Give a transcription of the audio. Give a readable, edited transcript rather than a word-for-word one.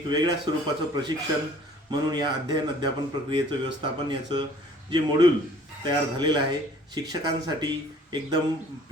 वेगळ्या स्वरूपाचं प्रशिक्षण म्हणून या अध्ययन अध्यापन प्रक्रियेचं व्यवस्थापन याचं जे मॉड्यूल तयार झालेलं आहे, शिक्षकांसाठी एकदम.